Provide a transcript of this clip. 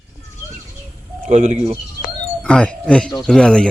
কই বলে কি? আয় এই।